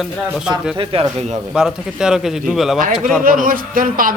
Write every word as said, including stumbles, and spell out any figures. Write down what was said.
দর্শকদের। তেরো কেজি হবে। বারো থেকে তেরো কেজি দুবেলা বাচ্চা খাওয়ার পরে। মহিষ ধরেন।